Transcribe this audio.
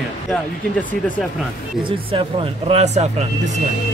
Yeah, you can just see the saffron. This is saffron, raw saffron, this one.